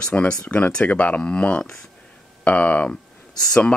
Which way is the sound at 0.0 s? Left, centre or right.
Left.